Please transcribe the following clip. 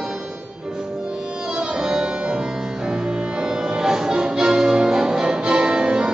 (no speech)